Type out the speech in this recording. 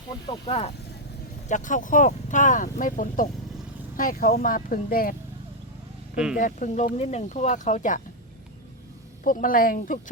ฝนตกก็ จะเข้าคอกถ้าไม่ฝนตก ให้เขามาพึ่งแดด พึ่งแดดพึ่งลมนิดหนึ่งเพราะว่าเขาจะ พวกแมลงทุก